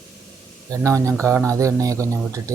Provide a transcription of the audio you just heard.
எண்ணெய் கொஞ்சம் காணாது, எண்ணெயை கொஞ்சம் விட்டுட்டு.